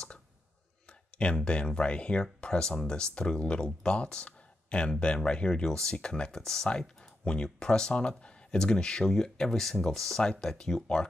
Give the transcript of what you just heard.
And then right here, press on these three little dots. And then right here, you'll see connected site. When you press on it, it's going to show you every single site that you are